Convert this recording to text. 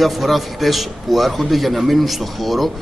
Αφορά αθλητές που έρχονται για να μείνουν στο χώρο.